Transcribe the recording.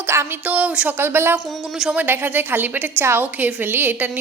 আমি তো সকালবেলা কোনো কোনো সময় দেখা যায় খালি পেটে চাও খেয়ে ফেলি, এটা নিয়ে।